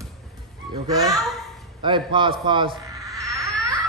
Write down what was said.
You okay? All right, pause, pause.